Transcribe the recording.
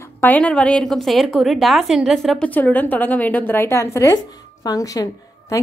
பயனர் வரையறுக்கும் செயற்கூறு டேஸ் என்ற சிறப்பு சொல்லுடன் தொடங்க வேண்டும். The right answer is function.